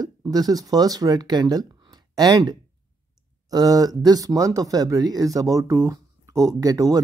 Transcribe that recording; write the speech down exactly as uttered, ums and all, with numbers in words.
This is first red candle, and uh, this month of February is about to get over.